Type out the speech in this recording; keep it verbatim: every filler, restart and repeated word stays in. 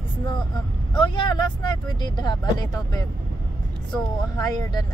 Snow. Um, oh yeah, last night we did have a little bit. So higher than.